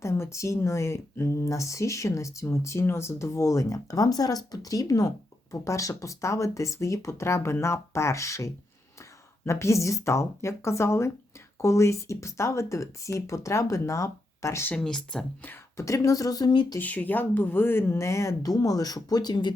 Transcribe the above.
Емоційної насищеності, емоційного задоволення. Вам зараз потрібно, по-перше, поставити свої потреби на п'єдестал, як казали колись, і поставити ці потреби на перше місце. Потрібно зрозуміти, що як би ви не думали, що потім від